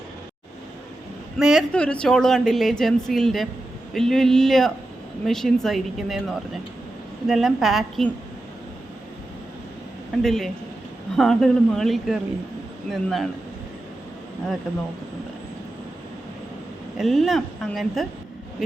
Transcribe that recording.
നേരത്തെ ഒരു സ്റ്റോള് കണ്ടില്ലേ, ജെംസീലിന്റെ വലിയ വലിയ മെഷീൻസാണ് ഇരിക്കുന്നതെന്ന് പറഞ്ഞ്. ഇതെല്ലാം പാക്കിങ് കണ്ടില്ലേ, ആളുകൾ മുകളിൽ കയറി നിന്നാണ് അതൊക്കെ നോക്കുന്നത്. എല്ലാം അങ്ങനത്തെ.